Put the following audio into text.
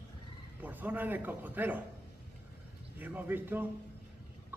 Por zona de cocoteros y hemos visto.